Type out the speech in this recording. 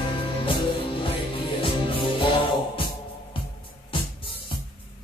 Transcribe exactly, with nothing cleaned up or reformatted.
Another brick in the wall.